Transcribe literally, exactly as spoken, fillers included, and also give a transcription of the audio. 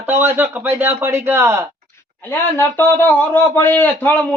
તો હોય તો કપાઈ દેવા પડી કે. અલ્યા નડતો તો હોરવો પડી થળ.